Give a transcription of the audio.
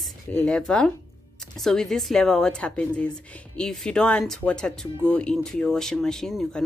Lever. So with this lever, what happens is if you don't want water to go into your washing machine, you can